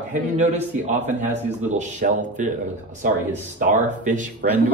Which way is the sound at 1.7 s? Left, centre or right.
Right.